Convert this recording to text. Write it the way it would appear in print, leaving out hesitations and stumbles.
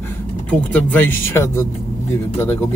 punktem wejścia do, nie wiem, danego